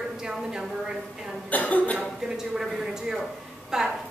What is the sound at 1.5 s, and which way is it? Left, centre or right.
Cough, left.